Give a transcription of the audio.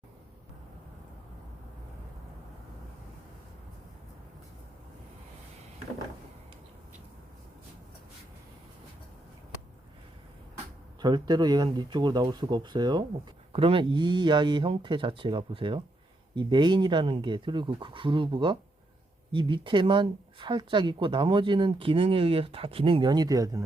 절대로 얘는 이쪽으로 나올 수가 없어요. 그러면 이 아이 형태 자체가 보세요. 이 메인이라는 게 그리고 그 그루브가 이 밑에만 살짝 있고 나머지는 기능에 의해서 다 기능면이 돼야 되는.